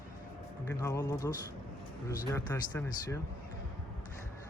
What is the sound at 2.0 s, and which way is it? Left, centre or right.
Speech, centre.